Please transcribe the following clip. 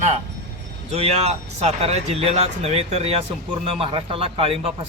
जो या सातारा जिल्ह्यालाच नव्हे तर या संपूर्ण महाराष्ट्राला काळिंबा.